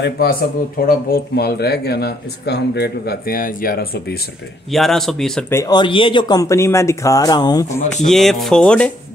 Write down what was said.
हमारे पास अब थोड़ा बहुत माल रह गया ना, इसका हम रेट लगाते हैं 1120 रुपये। 1120 रुपये। और ये जो कंपनी मैं दिखा रहा हूँ ये फोर्ड।